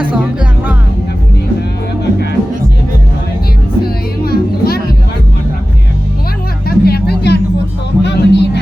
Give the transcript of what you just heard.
สองเครื่องเนาะ เย็นเสยมาเมื่อวาน เมื่อวานหอนตับแตกทั้งยานฝนตกมามื้อนี้หน